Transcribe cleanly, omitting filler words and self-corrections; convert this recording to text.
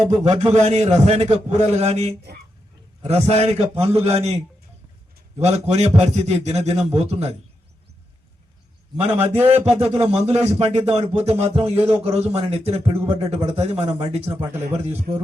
వడ్లు కానీ, రసాయనిక కూరలు కానీ, రసాయనిక పండ్లు కానీ ఇవాళ కొనే పరిస్థితి దినదినం పోతున్నది. మనం అదే పద్ధతిలో మందులేసి పండిద్దామని పోతే మాత్రం ఏదో ఒక రోజు మన నెత్తిన పిడుగుపడ్డట్టు పడుతుంది. మనం పండించిన పంటలు ఎవరు తీసుకోరు.